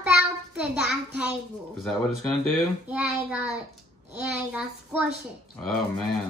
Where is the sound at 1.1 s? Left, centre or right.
Centre.